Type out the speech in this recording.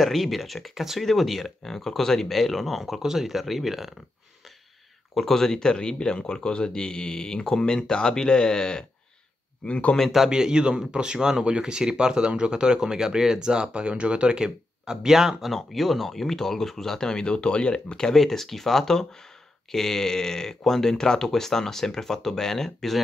Terribile, cioè che cazzo vi devo dire? Qualcosa di bello, no? Un qualcosa di terribile. Qualcosa di terribile, un qualcosa di incommentabile. Incommentabile. Io il prossimo anno voglio che si riparta da un giocatore come Gabriele Zappa, che è un giocatore che abbiamo... No, io no, io mi tolgo, scusate, ma mi devo togliere, che avete schifato, che quando è entrato quest'anno ha sempre fatto bene. Bisogna